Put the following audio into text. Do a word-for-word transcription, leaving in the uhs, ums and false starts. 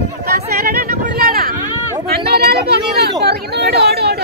കസേരയുടെ എണ്ണം കൂടുതലാടാ. അന്നൊരാള് പുറകിന്ന് ഓട് ഓട് ഓട്.